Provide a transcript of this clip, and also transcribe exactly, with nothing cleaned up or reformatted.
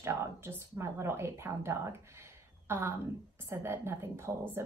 Dog, just my little eight pound dog, um, so that nothing pulls.